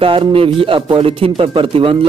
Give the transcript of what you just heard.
सरकार ने भी अब पॉलीथीन पर प्रतिबंध।